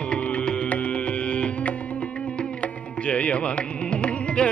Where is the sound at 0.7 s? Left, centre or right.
Left.